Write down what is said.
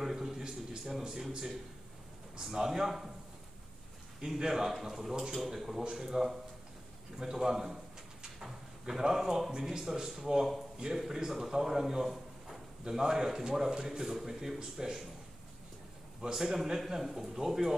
Tudi tisti, ki ste nosilci znanja in dela na področju ekološkega kmetovanja. Generalno ministrstvo je pri zagotavljanju denarja, ki mora priti do kmetij, uspešno. V sedemletnem obdobju.